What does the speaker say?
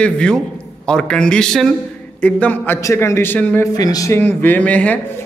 View और condition एकदम अच्छे कंडीशन में, फिनिशिंग वे में है।